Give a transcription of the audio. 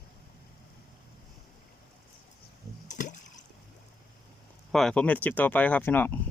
พ้อให้ผมเฮ็ดคลิปต่อไปครับพี่น้อง